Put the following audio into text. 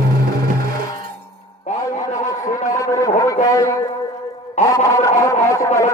তাই দেবশ্রী নারদের ভূমিকায় আপনাদের।